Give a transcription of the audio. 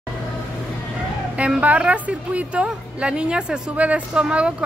En barra circuito, la niña se sube de estómago.